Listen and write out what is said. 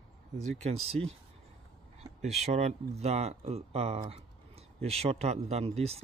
As you can see, it's shorter than this.